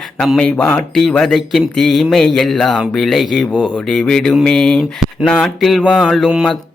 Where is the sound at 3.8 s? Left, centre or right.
Centre.